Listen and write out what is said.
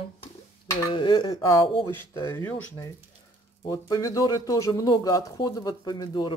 А овощ-то южный. Вот помидоры тоже, много отходов от помидоров.